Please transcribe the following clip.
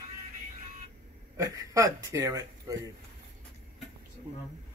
God damn it.